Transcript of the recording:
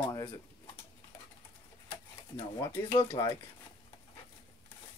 On, is it? Now, what these look like.